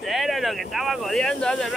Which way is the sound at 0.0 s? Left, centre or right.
Centre.